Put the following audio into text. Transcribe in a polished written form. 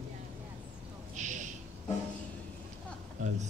As.